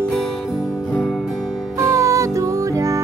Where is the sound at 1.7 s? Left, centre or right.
Right.